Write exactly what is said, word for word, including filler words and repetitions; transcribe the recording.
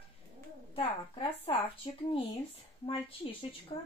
Так, красавчик Нильс, мальчишечка.